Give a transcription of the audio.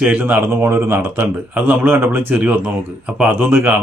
സ്റ്റൈലിൽ നടന്നു പോണ ഒരു നടത്തമുണ്ട്. അത് നമ്മൾ കണ്ടപ്പോഴും ചെറിയ വന്നു നമുക്ക്. അപ്പോൾ അതൊന്ന് കാണാം.